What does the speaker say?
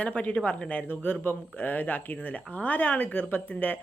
പറ്റിയിട്ട് പറഞ്ഞിട്ടുണ്ടായിരുന്നു, ഗർഭം ഇതാക്കിയിരുന്നില്ല. ആരാണ് ഗർഭത്തിന്റെ